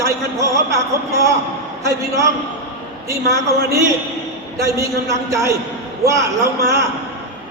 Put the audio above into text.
ใจกันพอหอมปากหอมคอให้พี่น้อง ที่มากันวันนี้ ได้มีกำลังใจว่าเรามา